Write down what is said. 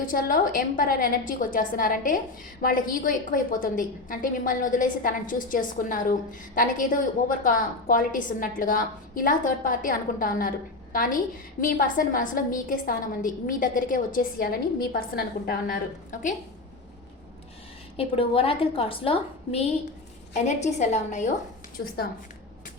ఫ్యూచర్లో ఎంపరర్ ఎనర్జీకి వచ్చేస్తున్నారంటే వాళ్ళకి ఈగో ఎక్కువైపోతుంది. అంటే మిమ్మల్ని వదిలేసి తనని చూస్ చేసుకున్నారు, తనకేదో ఓవర్ క్వాలిటీస్ ఉన్నట్లుగా ఇలా థర్డ్ పార్టీ అనుకుంటా ఉన్నారు. కానీ మీ పర్సన్ మనసులో మీకే స్థానం ఉంది, మీ దగ్గరికే వచ్చేసేయాలని మీ పర్సన్ అనుకుంటా ఉన్నారు. ఓకే, ఇప్పుడు ఒరాకిల్ కార్డ్స్లో మీ ఎనర్జీస్ ఎలా ఉన్నాయో చూస్తాం.